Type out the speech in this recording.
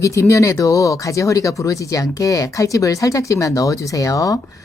여기 뒷면에도 가지 허리가 부러지지 않게 칼집을 살짝씩만 넣어주세요.